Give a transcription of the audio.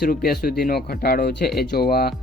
રૂપિયા સુધીનો ઘટાડો છે એ જોવા.